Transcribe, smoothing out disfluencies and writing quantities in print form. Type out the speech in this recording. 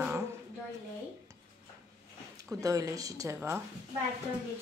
2 lei. Cu 2 lei și ceva.